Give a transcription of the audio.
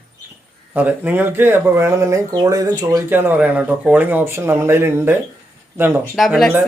അതെ, നിങ്ങൾക്ക് അപ്പോൾ വേണമെന്നുണ്ടെങ്കിൽ കോൾ ചെയ്തും ചോദിക്കാന്ന് പറയണം കേട്ടോ. കോളിംഗ് ഓപ്ഷൻ നമ്മുടെ കയ്യിലുണ്ട്. ഇതുണ്ടോ?